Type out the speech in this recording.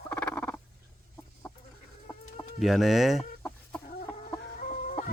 미안해.